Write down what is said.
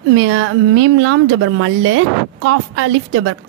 Meme லாம் ஜபர் மல்லு, cough அலிஃப் ஜபர்.